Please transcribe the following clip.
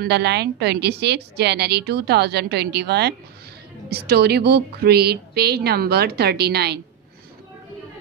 The line 26 January 2021. Storybook read page number 39.